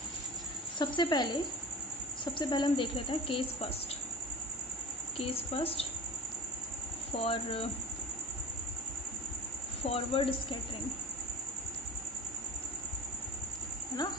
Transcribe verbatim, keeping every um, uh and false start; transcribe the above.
सबसे पहले सबसे पहले हम देख लेते हैं case first case first for forward scattering, है ना।